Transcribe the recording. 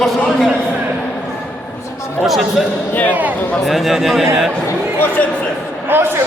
Koszulkę. 800? Nie, nie, nie, nie, nie. 800! 8!